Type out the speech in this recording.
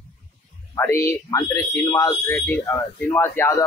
మరి మంత్రి శ్రీనివాస్ యాదవ్.